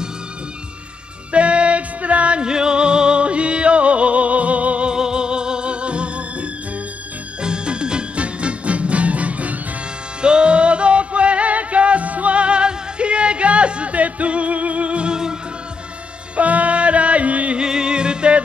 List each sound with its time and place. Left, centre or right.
1.3 s music: right
4.8 s music: centre; by 9.6 s right
10.2 s music: right
16.3 s music: right
17.6 s music: centre